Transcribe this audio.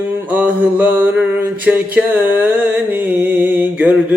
Ahlar çekeni gördüm.